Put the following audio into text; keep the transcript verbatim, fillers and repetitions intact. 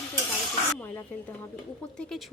গাড়ি থেকে ময়লা ফেলতে হবে। উপর থেকে।